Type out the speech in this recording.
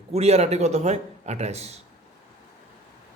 20 আর 8-এ কত হয়? 28।